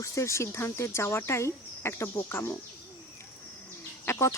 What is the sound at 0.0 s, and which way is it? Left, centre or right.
Speech, left.